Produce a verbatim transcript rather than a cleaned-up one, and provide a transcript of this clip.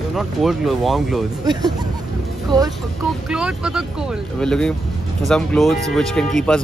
No, not cold clothes, warm clothes. Cold, for, cold clothes for the cold. We're looking for some clothes which can keep us.